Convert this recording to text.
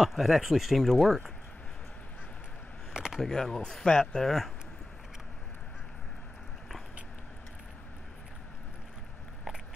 That actually seemed to work. I got a little fat there.